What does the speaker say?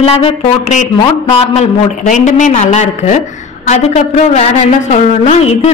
நல்லாவே portrait mode, normal mode ரெண்டுமே நல்லா இருக்கு. அதுக்கப்புறம் வேற என்ன சொல்லணும்னா, இது